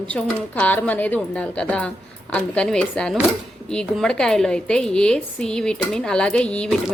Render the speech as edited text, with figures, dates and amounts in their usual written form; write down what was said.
కొంచెం కారం అనేది ఉండాలి కదా, అందుకని వేసాను. ఈ గుమ్మడికాయలో అయితే ఏ, సి విటమిన్ అలాగే ఈ విటమిన్.